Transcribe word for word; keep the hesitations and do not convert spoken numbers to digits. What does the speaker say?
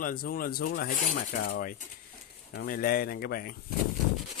Lên xuống lên xuống là thấy chóng mặt rồi. Còn này lê nè các bạn.